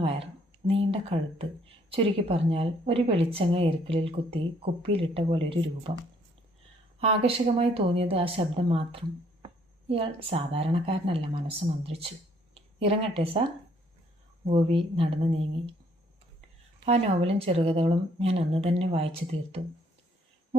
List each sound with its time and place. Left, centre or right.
0.0 s speech: right
7.0 s speech: right
12.5 s speech: right
14.4 s speech: right
16.8 s speech: right